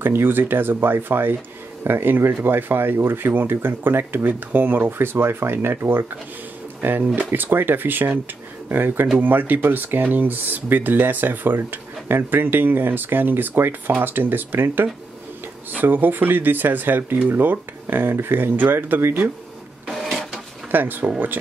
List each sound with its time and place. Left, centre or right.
0.0 s speech: right
19.9 s printer: centre
20.7 s speech: right